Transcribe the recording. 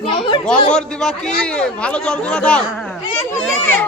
গোবর দিবা কি ভালো জল দিবা দাও।